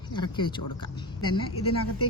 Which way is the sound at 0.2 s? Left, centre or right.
Centre.